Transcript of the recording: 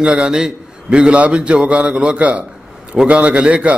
కానీ మీకు లాభించే ఒకానొక లేఖ.